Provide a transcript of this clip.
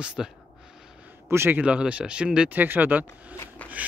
Bu şekilde arkadaşlar. Şimdi tekrardan.